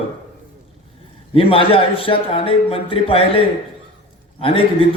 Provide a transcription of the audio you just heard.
मी माझ्या आयुष्यात अनेक मंत्री पाहिले, अनेक.